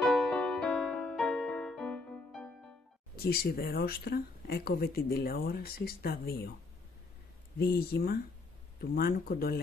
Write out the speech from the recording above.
Κι η σιδερόστρα έκοβε την τηλεόραση στα δύο. Διήγημα του Μάνου Κοντολέα.